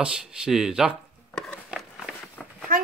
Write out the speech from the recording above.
다시 시작.